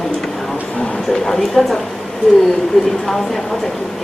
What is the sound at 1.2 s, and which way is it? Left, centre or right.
Speech, centre.